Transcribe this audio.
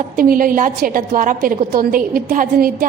మీలో ఇలా చేయటం ద్వారా పెరుగుతుంది. విద్యార్థి.